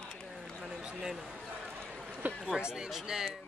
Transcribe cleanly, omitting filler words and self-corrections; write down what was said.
My name's Nona. My first name's No.